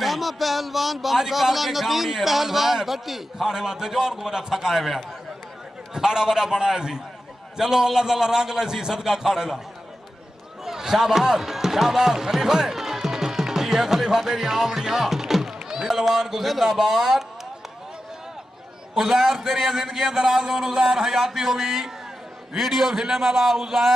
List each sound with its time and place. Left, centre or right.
0.0 s a man's voice: centre
10.6 s speech: centre
18.9 s a man's voice: centre